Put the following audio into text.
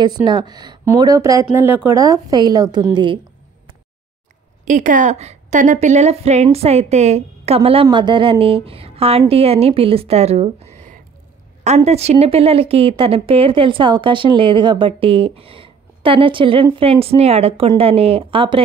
చేసిన మూడో ప్రయత్నంలో కూడా ఫెయిల్ అవుతుంది. ఇక తన పిల్లల ఫ్రెండ్స్ అయితే కమల మదర్ అని, ఆంటీ అని పిలుస్తారు. అంత చిన్న పిల్లలకి తన పేరు తెలిసే అవకాశం లేదు కాబట్టి తన చిల్డ్రన్ ఫ్రెండ్స్ని అడగకుండానే ఆ